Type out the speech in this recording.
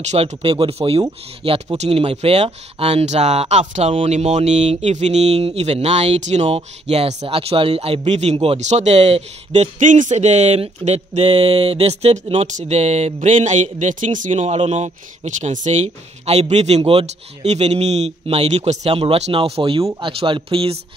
Actually to pray God for you, yeah, to putting in my prayer and afternoon, morning, evening, even night. Yes, actually I believe in God. So the things, the steps, not the brain, the things, I don't know which can say. I believe in God. Even me, my request humble right now for you. Actually, please.